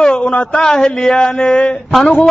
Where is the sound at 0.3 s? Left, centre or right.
Centre.